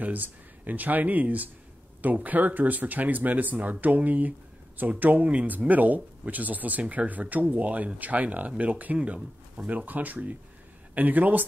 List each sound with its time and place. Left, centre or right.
0.0 s speech: right